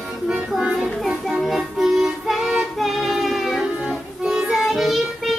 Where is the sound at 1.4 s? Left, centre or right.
Centre.